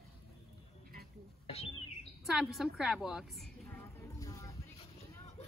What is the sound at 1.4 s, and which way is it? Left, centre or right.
Bird, left.